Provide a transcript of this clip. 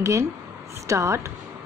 Again, start.